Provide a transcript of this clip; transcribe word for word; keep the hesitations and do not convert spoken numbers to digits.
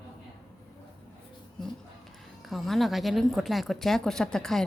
เข้ามาแล้วก็อย่าลืมกดไลค์กดแชร์กด subscribe.